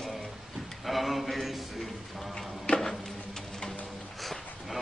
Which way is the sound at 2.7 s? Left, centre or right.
Left.